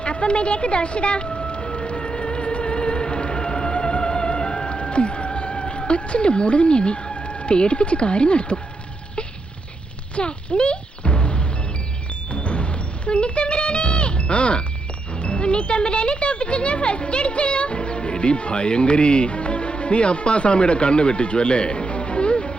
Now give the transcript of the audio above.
അപ്പം മര്യാദക്ക് ദോശതാ. അച്ഛന്റെ മോള് തന്നെയാ നീ, പേടിപ്പിച്ച് കാര്യം നടത്തും. ചട്നി. ഉണ്ണിത്തമ്പുരാനെ, ആ. ഉണ്ണിത്തമ്പുരാനെ തോപ്പിച്ച് ഞാൻ ഫസ്റ്റ് അടിച്ചല്ലോ. എടി ഭയങ്കരി, നീ അപ്പാസ്വാമിയുടെ കണ്ണ് വെട്ടിച്ചു അല്ലേ? ഉം.